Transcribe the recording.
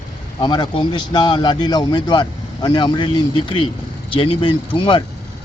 અમારા કોંગ્રેસના લાડીલા ઉમેદવાર અને અમરેલીની દીકરી જેનીબેન ઠુમર.